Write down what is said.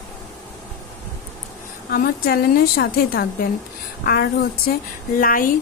আমার চ্যানেলের সাথেই থাকবেন, আর হচ্ছে লাইক।